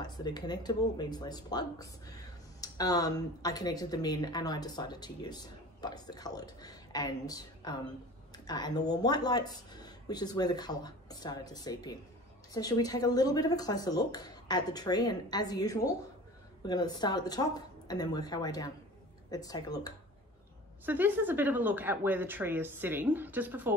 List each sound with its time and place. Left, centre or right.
0.0 s speech: centre
20.8 s speech: centre